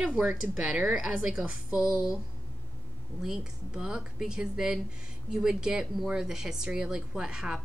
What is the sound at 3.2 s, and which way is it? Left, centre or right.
A woman's voice, centre.